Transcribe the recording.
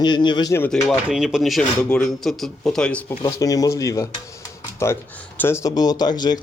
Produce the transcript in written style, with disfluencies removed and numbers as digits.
Nie weźmiemy tej łaty i nie podniesiemy do góry, bo to jest po prostu niemożliwe. Tak. Często było tak, że jak